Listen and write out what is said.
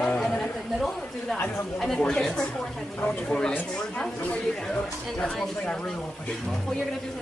And then at the middle, do that. And then kiss her forehead. Before we dance? Huh? Before you dance. That's one thing I really want to Well, you're gonna do.